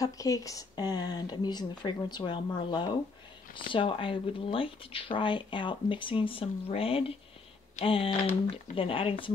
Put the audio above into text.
Cupcakes, and I'm using the fragrance oil Merlot. So I would like to try out mixing some red and then adding some